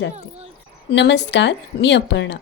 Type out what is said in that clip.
जाते. नमस्कार, मी अपर्णा.